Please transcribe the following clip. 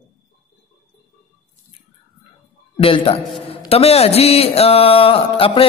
Delta. તમે હજી આપણે.